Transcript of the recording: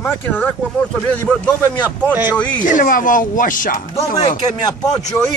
Macchina d'acqua molto piena di dove mi appoggio io? Chi le va a guasciare? Dov'è che mi appoggio io?